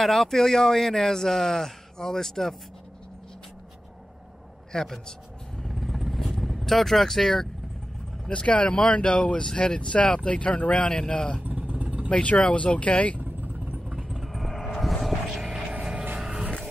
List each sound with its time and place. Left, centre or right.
0.0 s a man's voice: centre
4.7 s a man's voice: centre
5.7 s vehicle: centre
8.3 s speech: left
11.6 s vehicle: right
12.1 s speech: left
13.2 s vehicle: right
13.8 s vehicle: centre
15.8 s vehicle: right